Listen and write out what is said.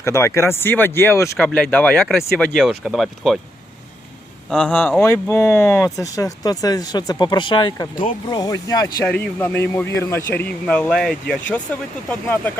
Давай, красива девушка, блядь, давай, я красива девушка, давай, підходь. Ага, ой бо, це ще хто це, що це, попрошайка, блядь? Доброго дня, чарівна, неймовірна, чарівна леді. А що це ви тут одна така?